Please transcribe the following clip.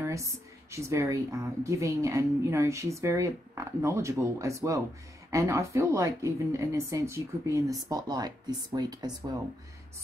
She's very giving, and, you know, she's very knowledgeable as well. And I feel like even in a sense you could be in the spotlight this week as well.